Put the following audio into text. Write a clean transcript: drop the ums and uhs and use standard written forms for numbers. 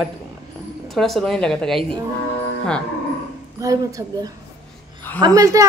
थोड़ा सा रोने लगा था गाइस। हाँ भाई मैं थक गया। अब मिलते हैं।